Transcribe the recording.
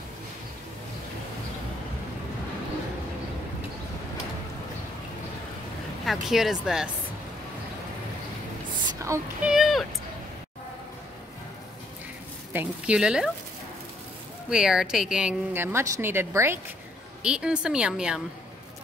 How cute is this? So cute. Thank you, Lulu. We are taking a much needed break, eating some yum yum.